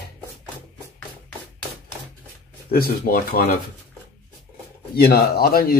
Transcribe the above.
This is my kind of, you know, I don't